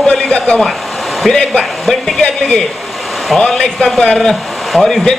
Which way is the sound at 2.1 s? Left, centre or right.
Centre.